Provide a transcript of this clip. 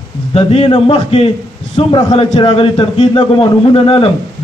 د دې نه مخکې څومره خلک چې راغلي، تنقید نه کوم، نومونه نه لم.